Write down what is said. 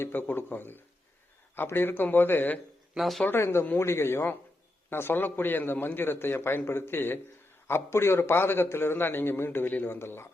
கொடுக்கும் அது. அப்படி இருக்கும்போது நான் சொல்கிற இந்த மூலிகையும் நான் சொல்லக்கூடிய இந்த மந்திரத்தையும் பயன்படுத்தி அப்படி ஒரு பாதகத்தில் இருந்தால் நீங்கள் மீண்டு வெளியில் வந்துடலாம்.